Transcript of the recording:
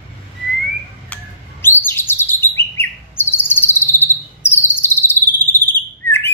(no speech)